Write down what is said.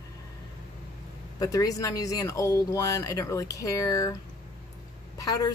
But the reason I'm using an old one, I don't really care. Powders.